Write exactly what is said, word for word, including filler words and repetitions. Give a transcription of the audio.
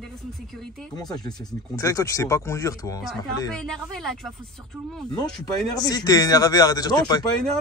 Des raisons de sécurité. Comment ça, je laisse Yacine conduire? C'est vrai que toi, tu sais pas conduire, toi. Hein, T'es un peu énervé là, tu vas foncer sur tout le monde. Non, je suis pas énervé. Si t'es énervé, arrête de dire que t'es pas. Non, je suis pas énervé.